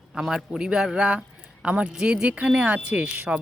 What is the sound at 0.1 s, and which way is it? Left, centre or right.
Speech, centre.